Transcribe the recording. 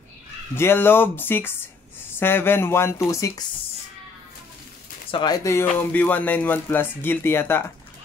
Jellob 67126. Saka ito yung B191 Plus Guilty yata.